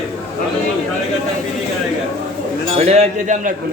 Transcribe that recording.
ওইটা একই দাম রাখবো।